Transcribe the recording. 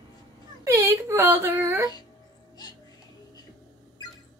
Big brother.